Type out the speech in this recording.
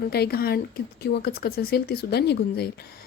काही घाण किंवा कचकच असेल तीसुद्धा निघून जाईल.